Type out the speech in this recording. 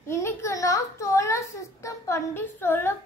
இன்னைக்கு நான் solar system பண்ணி சொல்ல.